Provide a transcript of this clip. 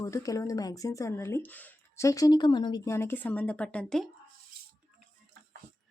ಕೆಲವೊಂದು ಮ್ಯಾಗಝಿನ್ಸಲ್ಲಿ ಶೈಕ್ಷಣಿಕ ಮನೋವಿಜ್ಞಾನಕ್ಕೆ ಸಂಬಂಧಪಟ್ಟಂತೆ.